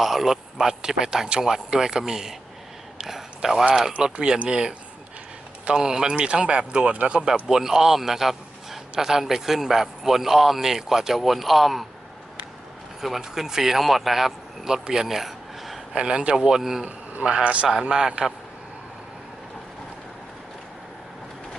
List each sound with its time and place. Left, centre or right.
0.0 s speech: centre
3.0 s a sound: centre
4.0 s a man's voice: centre
13.0 s speech: centre
15.9 s speech: right
16.3 s speech: centre
16.8 s a man's voice: right
17.8 s speech: centre